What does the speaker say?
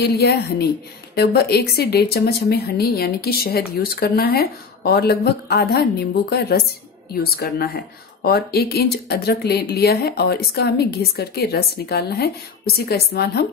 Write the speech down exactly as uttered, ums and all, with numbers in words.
ये लिया है हनी, लगभग एक से डेढ़ चम्मच हमें हनी यानी कि शहद यूज करना है और लगभग आधा नींबू का रस यूज करना है। और एक इंच अदरक ले लिया है और इसका हमें घिस करके रस निकालना है, उसी का इस्तेमाल हम।